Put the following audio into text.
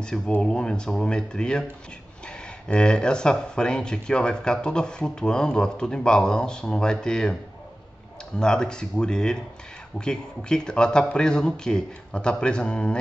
Nesse volume, nessa volumetria. Essa frente aqui, ó, vai ficar toda flutuando, ó, tudo em balanço, não vai ter nada que segure ele. O que ela está presa no quê? Ela está presa.